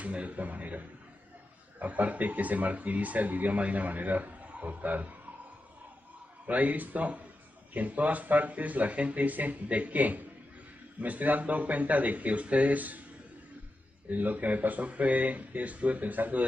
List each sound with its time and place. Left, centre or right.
0.0 s speech: right
6.4 s speech: right
14.0 s speech: right